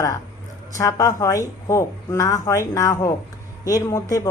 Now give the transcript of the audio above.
ছাপা হয় হোক, না হয় না হোক, এর মধ্যে।